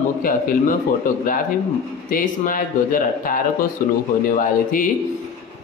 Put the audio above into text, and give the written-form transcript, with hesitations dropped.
मुख्य film photography 23 मार्च 2018 को शुरू होने वाली थी।